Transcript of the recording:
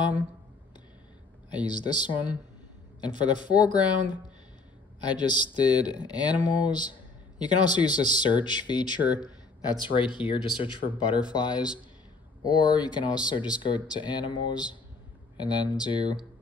I use this one. And for the foreground, I just did animals. You can also use the search feature that's right here. Just search for butterflies. Or you can also just go to animals and then do